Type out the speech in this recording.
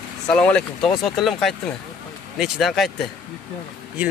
Assalomu alaykum. Tog'a, sotildimi, qaytdimi? Nechidan qaytdi? Yil.